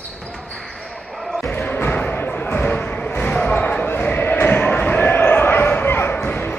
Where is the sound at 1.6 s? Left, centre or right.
Left.